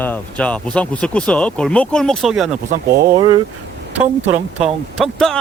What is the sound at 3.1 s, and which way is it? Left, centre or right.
Speech, centre.